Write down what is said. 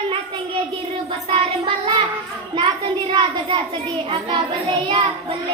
ನಾ ತಂಗಿದಿರು ಬತ್ತಾರೆಂಬಲ್ಲ, ನಾ ತಂದಿರ ದೊಡ್ಡ ತಡಿ ಅಕ್ಕ ಬಲ್ಲೆಯ ಬಲ್ಲೆ.